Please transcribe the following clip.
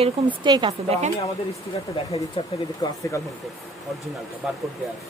এরকম স্টেক আছে দেখেন। আমি আমাদের স্টিকারটা দেখাই দিচ্ছি আপনাকে, যে ক্লাসিক্যাল হোমটেক্স অরিজিনালটা বারকোড দেওয়া আছে।